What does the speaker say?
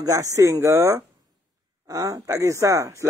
Asing ke, tak kisah.